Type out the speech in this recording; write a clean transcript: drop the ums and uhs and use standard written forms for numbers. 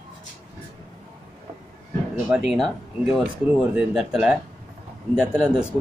இது பார்த்தீங்கன்னா இங்கே ஒரு ஸ்க்ரூ வருது. இந்த இடத்துல இந்த ஸ்க்ரூ.